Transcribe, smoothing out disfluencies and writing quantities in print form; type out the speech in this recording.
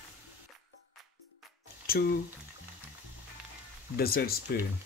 2 dessert spoon.